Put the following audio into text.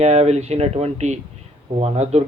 వెలిసినటువంటి వనదుర్గ.